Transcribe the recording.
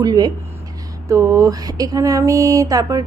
খুলবে। তো এখানে আমি তারপর।